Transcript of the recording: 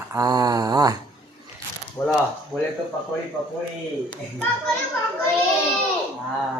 હા, બોલો, બોલે તો પકોડી પકોડી. હા.